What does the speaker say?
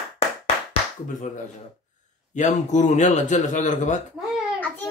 كب الفرد على جنب. يمكرون. يلا تجلس على ركبك. أعطيني.